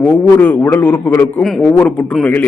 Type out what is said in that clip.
ஒவ்வொரு உடல் உறுப்புகளுக்கும் ஒவ்வொரு புற்றுநோய்கள்.